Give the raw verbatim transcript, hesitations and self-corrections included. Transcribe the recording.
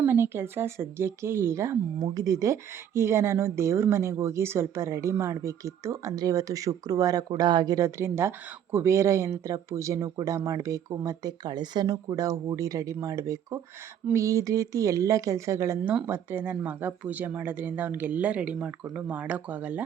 ಮನೆ ಕೆಲಸ ಸದ್ಯಕ್ಕೆ ಈಗ ಮುಗಿದಿದೆ. ಈಗ ನಾನು ದೇವ್ರ ಮನೆಗೆ ಹೋಗಿ ಸ್ವಲ್ಪ ರೆಡಿ ಮಾಡಬೇಕಿತ್ತು. ಅಂದರೆ ಇವತ್ತು ಶುಕ್ರವಾರ ಕೂಡ ಆಗಿರೋದ್ರಿಂದ ಕುಬೇರ ಯಂತ್ರ ಪೂಜೆನೂ ಕೂಡ ಮಾಡಬೇಕು, ಮತ್ತು ಕಳಸನೂ ಕೂಡ ಹೂಡಿ ರೆಡಿ ಮಾಡಬೇಕು. ಈ ರೀತಿ ಎಲ್ಲ ಕೆಲಸಗಳನ್ನು ಮತ್ತು ನನ್ನ ಮಗ ಪೂಜೆ ಮಾಡೋದ್ರಿಂದ ಅವನಿಗೆಲ್ಲ ರೆಡಿ ಮಾಡಿಕೊಂಡು ಮಾಡೋಕ್ಕಾಗಲ್ಲ.